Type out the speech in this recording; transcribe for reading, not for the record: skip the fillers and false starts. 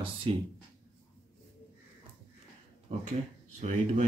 C. Okay, so 8 by